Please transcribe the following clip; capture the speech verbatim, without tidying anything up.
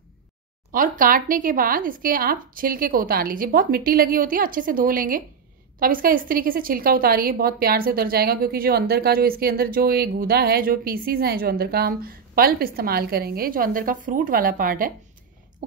और काटने के बाद इसके आप छिलके को उतार लीजिए। बहुत मिट्टी लगी होती है, अच्छे से धो लेंगे। तो अब इसका इस तरीके से छिलका उतारिए, बहुत प्यार से उतर जाएगा, क्योंकि जो अंदर का जो इसके अंदर जो ये गूदा है, जो पीसीज हैं, जो अंदर का हम पल्प इस्तेमाल करेंगे, जो अंदर का फ्रूट वाला पार्ट है, वो।